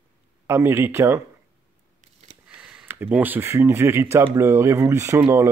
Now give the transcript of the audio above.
américain. Et bon, ce fut une véritable révolution dans